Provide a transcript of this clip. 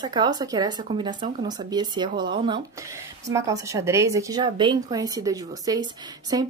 Essa calça, que era essa combinação, que eu não sabia se ia rolar ou não. Mas uma calça xadrez aqui já bem conhecida de vocês, sempre.